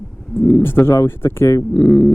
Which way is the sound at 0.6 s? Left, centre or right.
Left.